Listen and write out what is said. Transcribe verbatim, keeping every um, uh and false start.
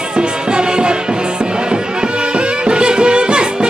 Esta vida pasa, porque jugaste.